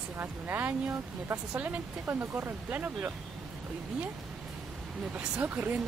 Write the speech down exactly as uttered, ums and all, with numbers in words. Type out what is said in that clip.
Hace más de un año. Me pasa solamente cuando corro en plano, pero hoy día me pasó corriendo.